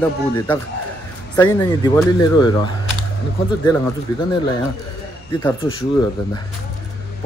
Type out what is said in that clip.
ད་སྤུ་གུ་འདི་ད་སང་ཉིན་གནངས་ཉིན་དི་ཝ་ལི་སླེབས་རོགས་ཡོད་ར། ཨ་ནི་ཁོང་ཚོ་དེ་ལ་ང་ཚོ་བི་ཀ་ནེར་ལ་ཡང་འདི་དར་ཚོགས་ཞུ་གི་ཡོད་ར་ད།